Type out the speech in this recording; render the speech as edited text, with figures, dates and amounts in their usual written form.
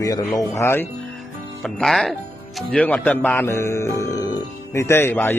វារលោងហើយ ប៉ុន្តែយើងអត់ទាន់បាននេះទេបាទ។